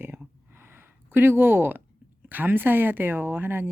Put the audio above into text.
그리고 감사해야 돼요. 하나님.